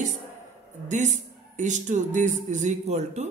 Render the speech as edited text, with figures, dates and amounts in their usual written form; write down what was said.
This is to this is equal to.